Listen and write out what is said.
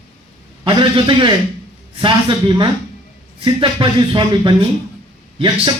ಅದರ ಜೊತೆಗೆ ಸಾಹಸ ಭೀಮ, ಸಿದ್ದಪ್ಪಾಜಿ ಸ್ವಾಮಿ ಬನ್ನಿ, ಯಕ್ಷ.